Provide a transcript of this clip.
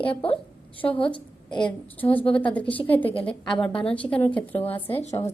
Apple. সহজভাবে তাদেরকে শিখাইতে গেলে। আবার বানান শেখানোর ক্ষেত্রেও আছে সহজ।